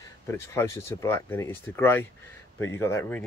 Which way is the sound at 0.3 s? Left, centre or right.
Centre.